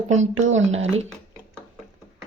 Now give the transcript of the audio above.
కలుపుకుంటూ ఉండాలి.